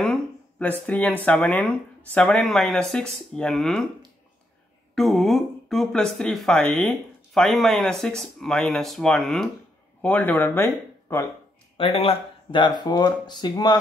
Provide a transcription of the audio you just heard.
Plus 3n 7n, 7n minus 6 n, 2 2 plus 3 5, 5 minus 6 minus 1 whole divided by 12, ரைட்டுங்களா? Therefore sigma.